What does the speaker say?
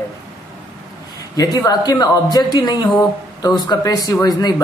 यदि वाक्य में ऑब्जेक्ट ही नहीं हो तो उसका पैसिव वॉइस नहीं।